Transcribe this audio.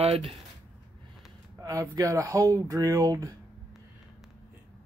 I've got a hole drilled.